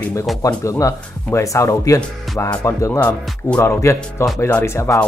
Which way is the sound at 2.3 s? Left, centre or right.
Centre.